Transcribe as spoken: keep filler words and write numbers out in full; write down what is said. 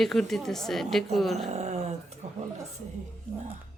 ডেকুর দিতেছে, ডেকুর। কপাল আছে না।